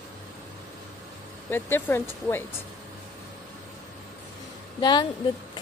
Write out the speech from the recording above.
with different weight. Then the